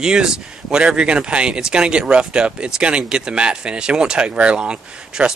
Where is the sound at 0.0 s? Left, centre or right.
Centre.